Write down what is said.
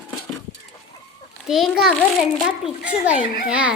தேங்காவை ரெண்டாக பிச்சு வைங்க.